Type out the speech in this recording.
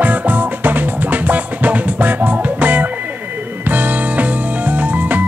(no speech)